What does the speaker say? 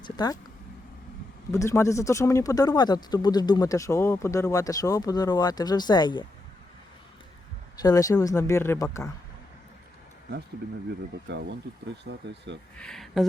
Це так? Будеш мати за те, що мені подарувати, а то ти будеш думати, що подарувати, що подарувати, вже все є. Ще лишилось набір рибака. Наш тобі набір рибака, вон тут прийшла та й все.